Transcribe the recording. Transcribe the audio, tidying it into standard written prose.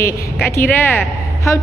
Kak Dira, how